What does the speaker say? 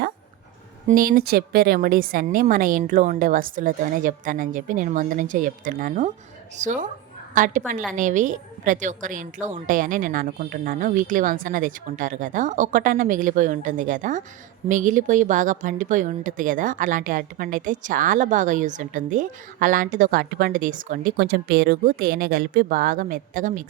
నేను చెప్పే రెమెడీస్ అన్నీ మన ఇంట్లో ఉండే వస్తువులతోనే చెప్తానని చెప్పి నేను ముందు నుంచే చెప్తున్నాను. సో అరటిపండ్లు అనేవి ప్రతి ఒక్కరి ఇంట్లో ఉంటాయని నేను అనుకుంటున్నాను. వీక్లీ వన్స్ అన్న తెచ్చుకుంటారు కదా, ఒక్కటన్నా మిగిలిపోయి ఉంటుంది కదా, మిగిలిపోయి బాగా పండిపోయి ఉంటుంది కదా, అలాంటి అరటిపండు అయితే చాలా బాగా యూజ్ ఉంటుంది. అలాంటిది ఒక అరటిపండు తీసుకోండి, కొంచెం పెరుగు తేనె కలిపి బాగా మెత్తగా మిక్స్.